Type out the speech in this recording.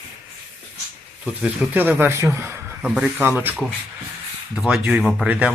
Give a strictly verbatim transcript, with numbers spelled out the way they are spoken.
Тут відкрутили верхню американочку. два дюйма. Перейдемо.